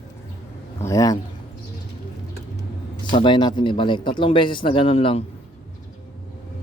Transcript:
Ayan. Sabay natin ibalik. Tatlong beses na ganun lang.